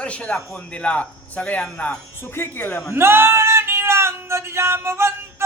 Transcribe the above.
आदर्श दाखवून दिला, सगळ्यांना सुखी केलं म्हणतात. नळ निळांगद जांबवंत.